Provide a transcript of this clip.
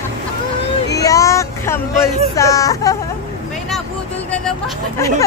Iyak ang bulsa. May nabudol na naman.